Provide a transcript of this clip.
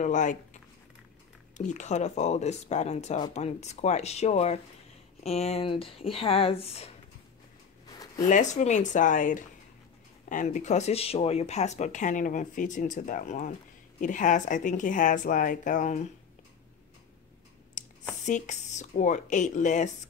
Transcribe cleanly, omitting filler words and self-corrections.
Like, you cut off all this part on top, and it's quite short, and it has less room inside, and because it's short, your passport can't even fit into that one. It has, I think it has like 6 or 8 less.